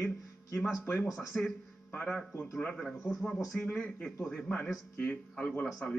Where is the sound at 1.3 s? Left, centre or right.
Centre.